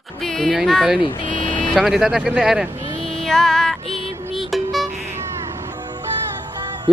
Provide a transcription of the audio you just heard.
Dunia ini kali ini. Jangan diteteskan deh airnya. Dunia ini.